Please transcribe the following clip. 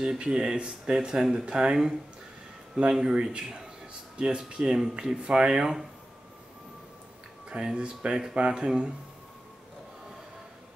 GPS, date and time, language, DSP amplifier. Okay, this back button.